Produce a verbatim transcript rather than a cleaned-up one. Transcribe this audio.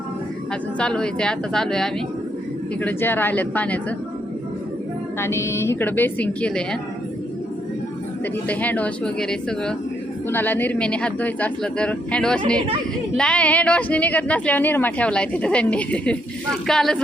अजून चालू व्हायचं आहे, आता चालू आहे आम्ही. इकडं जार आल्यात पाण्याचं आणि इकडं बेसिंग केलंय. तर इथं हँडवॉश वगैरे सगळं. कुणाला निरम्याने हात धुवायचं असलं तर हँडवॉशने नाही, हँडवॉशने निघत नसल्यावर निरमा ठेवलाय तिथं त्यांनी कालच.